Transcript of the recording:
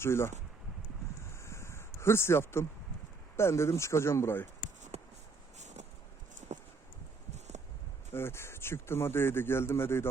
Suyla. Hırs yaptım. Ben dedim çıkacağım burayı. Evet, çıktığıma değdi, geldiğime değdi.